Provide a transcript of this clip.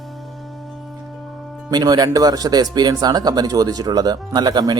Minimum 2 വർഷത്തെ experience ആണ് company ചോദിച്ചിട്ടുള്ളത്. നല്ല കമ്മ്യൂണിക്കേഷൻ.